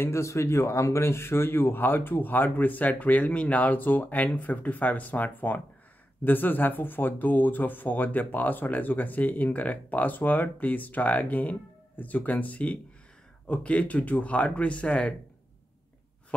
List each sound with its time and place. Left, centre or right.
0.0 s speech: left; by 15.1 s centre